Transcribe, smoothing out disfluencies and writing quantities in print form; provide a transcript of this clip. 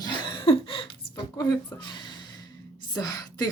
Успокоїться. Все, тихо.